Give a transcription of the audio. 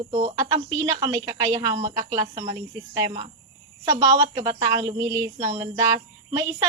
At ang pinakamay kakayahang mag-aklas sa maling sistema. Sa bawat kabataang lumilihis ng landas, may isa.